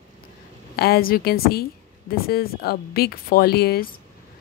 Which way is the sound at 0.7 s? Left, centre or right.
Left.